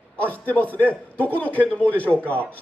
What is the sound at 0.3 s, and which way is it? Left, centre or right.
A man's voice, left.